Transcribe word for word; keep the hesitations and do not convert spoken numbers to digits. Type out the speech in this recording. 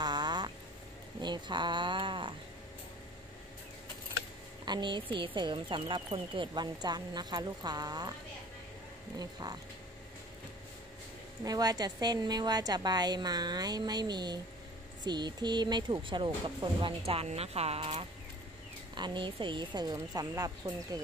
นี่ค่ะ อันนี้สีเสริมสำหรับคนเกิดวันจันทร์นะคะ ลูกค้า นี่ค่ะ ไม่ว่าจะเส้นไม่ว่าจะใบไม้ไม่มีสีที่ไม่ถูกโฉลกกับคนวันจันทร์นะคะ อันนี้สีเสริมสำหรับคนเกิด